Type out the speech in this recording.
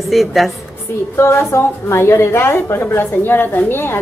Citas. Sí, todas son mayores edades, por ejemplo la señora también.